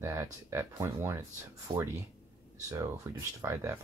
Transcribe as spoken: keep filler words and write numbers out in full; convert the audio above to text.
that at point one it's forty. So if we just divide that